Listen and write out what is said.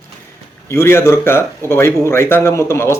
Urea దొరక్క ఒకవైపు రైతాంగం మొత్తం అవస్థ.